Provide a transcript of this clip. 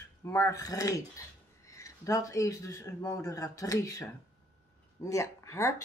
Margriet. Dat is dus een moderatrice. Ja,